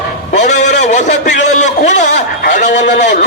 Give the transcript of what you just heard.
ಬಡವರ ವಸತಿಗಳಲ್ಲೂ ಕೂಡ ಹಣವನ್ನು ನಾವು.